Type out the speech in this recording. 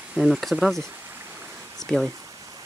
Я немножко собрал здесь спелый.